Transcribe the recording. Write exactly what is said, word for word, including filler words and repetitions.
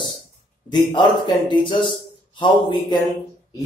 The earth can teach us how we can.